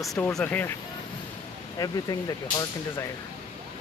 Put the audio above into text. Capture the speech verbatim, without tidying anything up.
The stores are here. Everything that your heart can desire.